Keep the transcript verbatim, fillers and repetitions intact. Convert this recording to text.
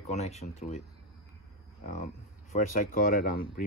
Connection through it. Um, first I cut it and